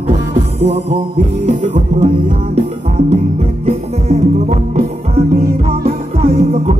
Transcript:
ตัวของพี่ที่คนไรยานอาจยิ่งเป็นยิ่งเนกระบนอาจมีน้องใจสักคน